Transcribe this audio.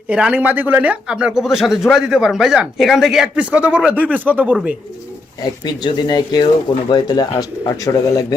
এই রানিং মাদিগুলো নিয়ে আপনার কবুতরের সাথে জোড়া দিতে পারেন। ভাইজান, এখান থেকে এক পিস কত পড়বে, দুই পিস কত পড়বে? এক পিস যদি নেয় কেউ কোনো ভাই তাহলে 800 টাকা লাগবে।